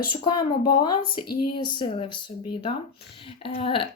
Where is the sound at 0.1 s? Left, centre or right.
Centre.